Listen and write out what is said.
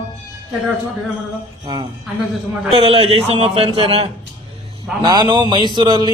Theatre ಮಾಡೋದು. ಅನ್ನೋದು ಸುಮಾರು. ಎಲ್ಲ ಜೈಸಿಂಹ ಫ್ಯಾನ್ಸ್ ಏನಾ? ನಾನು ಮೈಸೂರಲ್ಲಿ.